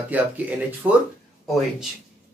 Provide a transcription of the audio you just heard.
है आपकी NH4OH।